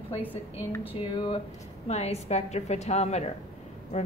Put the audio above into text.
Place it into my spectrophotometer. We're